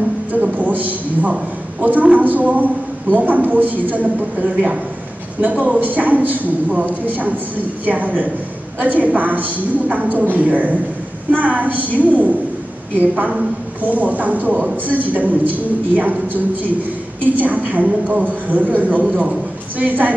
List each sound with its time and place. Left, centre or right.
0.3 s a man's voice: right
13.7 s a man's voice: right